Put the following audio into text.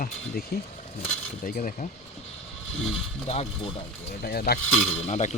দেখি একটু ডাইকা দেখা। ডাকবো ডাকবো, এটা ডাকতেই হবে, না ডাকলে।